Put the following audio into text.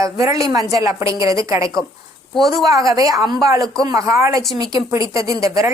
விரலி மஞ்சள் அப்படிங்கிறது கிடைக்கும். பொதுவாகவே அம்பாளுக்கும் மகாலட்சுமிக்கும் பிடித்தது இந்த விரலி.